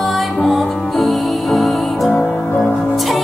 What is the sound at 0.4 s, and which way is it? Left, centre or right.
Music, centre.